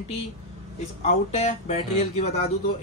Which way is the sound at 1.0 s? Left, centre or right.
Left.